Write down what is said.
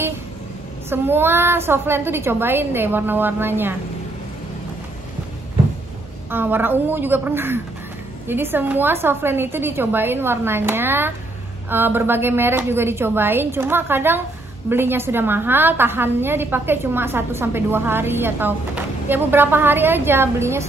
Semua softlens tuh dicobain deh warna-warnanya. Warna ungu juga pernah. Jadi semua softlens itu dicobain warnanya, berbagai merek juga dicobain. Cuma kadang belinya sudah mahal, tahannya dipakai cuma 1-2 hari atau ya beberapa hari aja. Belinya.